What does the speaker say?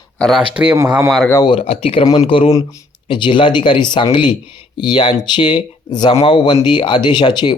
राष्ट्रीय महामार्गावर अतिक्रमण करून जिल्हाधिकारी सांगली यांचे जमावबंदी आदेशाचे.